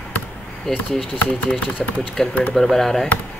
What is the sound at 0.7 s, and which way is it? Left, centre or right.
Speech, centre.